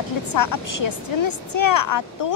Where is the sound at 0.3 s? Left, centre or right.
Left.